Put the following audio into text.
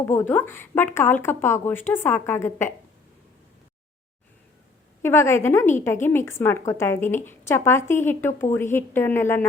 But call cup ಆಗುವಷ್ಟು ಸಾಕಾಗುತ್ತೆ. ಇವಾಗ ಇದನ್ನು ನೀಟಾಗಿ ಮಿಕ್ಸ್ ಮಾಡ್ಕೋತಾ ಇದ್ದೀನಿ. ಚಪಾತಿ ಹಿಟ್ಟು, ಪೂರಿ ಹಿಟ್ಟನ್ನೆಲ್ಲ.